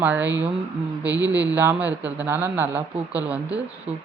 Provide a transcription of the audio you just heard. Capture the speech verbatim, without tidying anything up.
மழையும் வெயில் இல்லாமல் இருக்கிறதுனால நல்லா பூக்கள் வந்து சூப்.